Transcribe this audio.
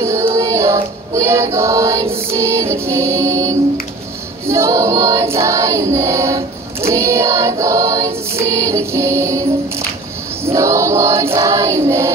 Hallelujah, we are going to see the King. No more dying there. We are going to see the King. No more dying there.